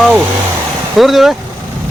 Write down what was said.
ഔ.